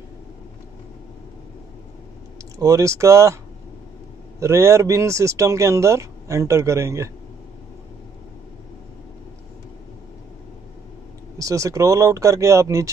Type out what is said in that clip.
और इसका रेयर बिन सिस्टम के अंदर एंटर करेंगे। इसे स्क्रॉल आउट करके आप नीचे।